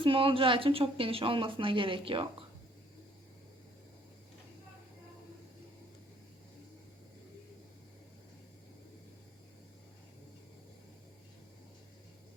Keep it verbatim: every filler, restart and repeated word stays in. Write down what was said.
Olacağı için çok geniş olmasına gerek yok.